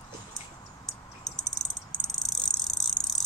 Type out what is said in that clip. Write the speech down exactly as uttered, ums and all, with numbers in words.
(no speech)